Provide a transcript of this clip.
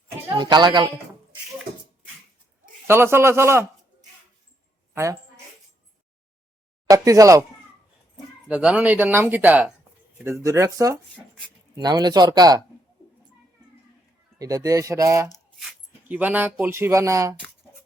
আমি কালা কালা। চলো চলো চলো, আয়া চাকতি চালাও। এটা জানো না এটার নাম কিটা? এটা ধরে রাখছো, নাম হলো চরকা। এটা দিয়ে সেটা কি বানা, কলসি বানা।